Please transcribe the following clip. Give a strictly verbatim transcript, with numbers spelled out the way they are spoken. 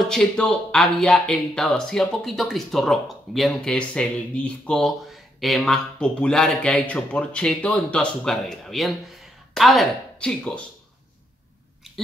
Porchetto había editado hacía poquito Cristo Rock, bien, que es el disco eh, más popular que ha hecho Porchetto en toda su carrera, bien. A ver, chicos.